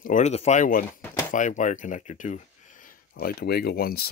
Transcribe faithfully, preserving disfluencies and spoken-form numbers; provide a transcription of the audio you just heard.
Order the five one, the five wire connector too. I like the Wago ones.